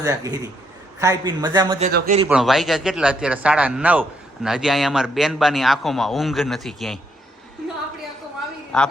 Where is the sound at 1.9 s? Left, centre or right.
Right.